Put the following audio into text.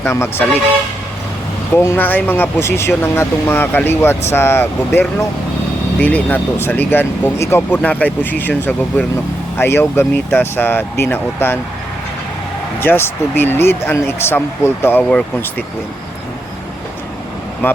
Na magsalig. Kung naay mga posisyon ng atong mga kaliwat sa gobyerno, dili nato saligan. Kung ikaw pod na kay posisyon sa gobyerno, ayaw gamita sa dinautan, just to be lead an example to our constituent.